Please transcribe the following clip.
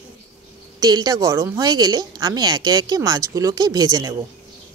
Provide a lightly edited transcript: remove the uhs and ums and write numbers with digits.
তেলটা গরম হয়ে গেলে আমি একে একে মাছগুলোকে ভেজে নেব।